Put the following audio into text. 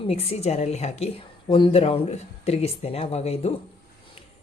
Mixie ಜಾರಲ್ಲಿ ಹಾಕಿ ಒಂದು round ತಿರುಗಿಸ್ತೇನೆ. ಆವಾಗ ಇದು.